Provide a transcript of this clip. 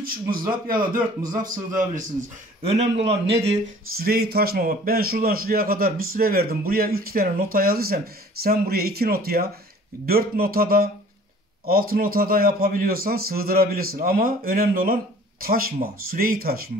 3 mızrap ya da 4 mızrap sığdırabilirsiniz. Önemli olan nedir? Süreyi taşmamak. Ben şuradan şuraya kadar bir süre verdim. Buraya 3 tane nota yazdıysam sen buraya 2 notaya, 4 notada, 6 notada yapabiliyorsan sığdırabilirsin. Ama önemli olan taşma, süreyi taşma.